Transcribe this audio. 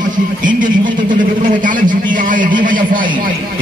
Indian യുവത്വത്തിന്റെ വിപ്ലവ ചാലകശക്തിയായ DYFI.